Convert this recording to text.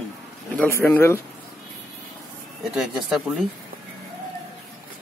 এইডাল ফেন বেল্ট। এইটো এডজাষ্টাৰ পুলি।